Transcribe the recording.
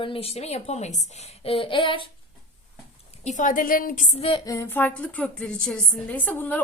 Bölme işlemi yapamayız. Eğer ifadelerin ikisi de farklı kökler içerisindeyse bunları